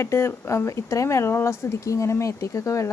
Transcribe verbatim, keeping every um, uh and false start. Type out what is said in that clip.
ഇത്രയും വെള്ളമുള്ള സ്ഥിതിക്ക് ഇങ്ങനെ മേത്തേക്കൊക്കെ വെള്ളം.